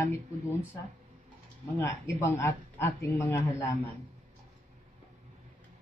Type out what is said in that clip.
Gamit ko doon sa mga ibang ating mga halaman.